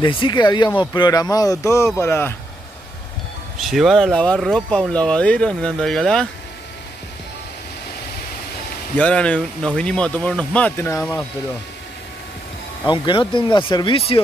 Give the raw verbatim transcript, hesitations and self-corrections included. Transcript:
Decí que habíamos programado todo para llevar a lavar ropa a un lavadero en Andalgalá. Y ahora nos vinimos a tomar unos mates nada más, pero aunque no tenga servicio,